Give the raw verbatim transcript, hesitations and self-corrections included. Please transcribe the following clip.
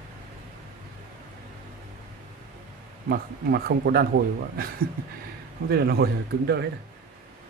Mà mà không có đàn hồi các bạn. Không thể đàn hồi, cứng đơ hết rồi.